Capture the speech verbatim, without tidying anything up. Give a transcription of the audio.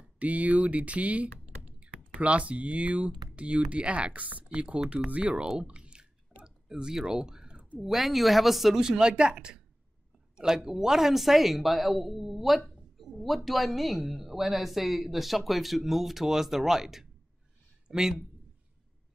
Du dt plus u du dx equal to zero, zero. When you have a solution like that, like what I'm saying, by uh, what what do I mean when I say the shock wave should move towards the right? I mean,